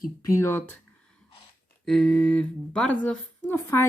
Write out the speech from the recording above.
Pilot. Bardzo no, fajny.